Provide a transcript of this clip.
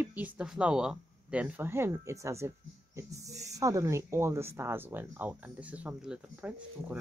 Eats the flower, then for him it's as if it's suddenly all the stars went out. And this is from The Little Prince. I'm going to